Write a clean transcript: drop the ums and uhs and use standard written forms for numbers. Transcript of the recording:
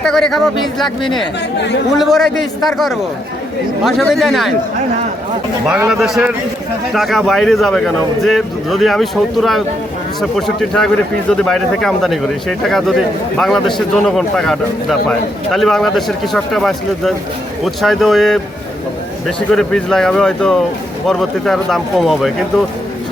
করে খাবো, বীজ লাগবে না, ফুল ভরাইতে ইস্তার করবো, অসুবিধা নাই। বাংলাদেশের টাকা বাইরে যাবে কেন? যে যদি আমি 70 আর 65 টাকা করে পিস যদি বাইরে থেকে আমদানি করি, সেই টাকা যদি বাংলাদেশের জনগণ টাকাটা পায়, তাহলে বাংলাদেশের কৃষকটা বাঁচলে উৎসাহিত হয়ে বেশি করে পিস লাগাবে, হয়তো পরবর্তীতে আরও দাম কম হবে। কিন্তু।